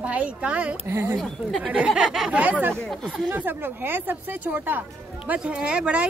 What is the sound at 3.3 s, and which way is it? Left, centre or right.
Speech, right.